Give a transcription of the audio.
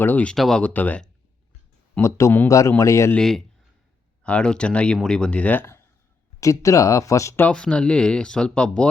ಇಷ್ಟವಾಗುತ್ತವೆ. ಮತ್ತು ಮುಂಗಾರು ಮಳೆಯಲ್ಲಿ ಹಾಡು ಚೆನ್ನಾಗಿ ಮೂಡಿಬಂದಿದೆ. ಚಿತ್ರ ಫಸ್ಟ್ ಹಾಫ್ನಲ್ಲಿ ಸ್ವಲ್ಪ ಬೋರ್.